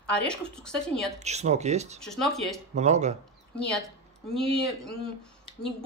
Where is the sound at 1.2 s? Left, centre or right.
Right.